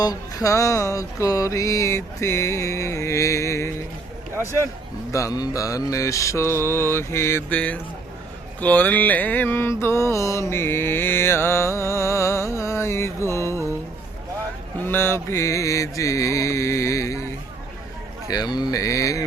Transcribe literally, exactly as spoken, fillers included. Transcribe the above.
রক্ষা করিতে দান দান শহীদ করলেন দুনিয়ায় গো নবীজি, কেমনে।